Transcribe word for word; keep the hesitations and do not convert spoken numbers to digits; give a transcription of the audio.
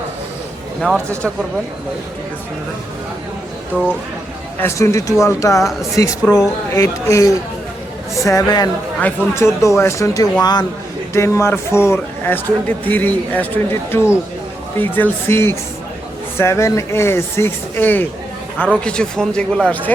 নেওয়ার চেষ্টা করবেন। তো S twenty two Ultra, six Pro, eight A, seven, iPhone চোদ্দো, S twenty one, ten Mark four, S twenty three, S twenty two, Pixel six, seven A, six A, আরও কিছু phone যেগুলো আসছে।